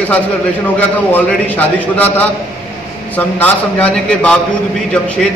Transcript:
साथ रिलेशन हो गया था, वो ऑलरेडी शादीशुदा था। ना समझाने के बावजूद भी जमशेद।